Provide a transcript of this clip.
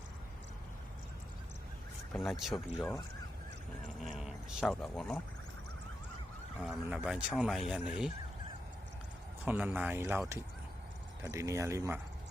ဖိနပ်ချွတ်ပြီးတော့လျှောက်တာပေါ့နော်။အာမနက်ပိုင်း6နာရီကနေ9နာရီလောက်ထိဒါဒီနေရာလေးမှာ။